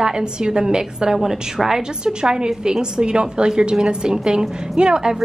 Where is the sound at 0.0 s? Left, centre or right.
Centre.